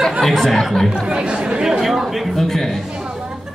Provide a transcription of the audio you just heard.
Exactly. Okay.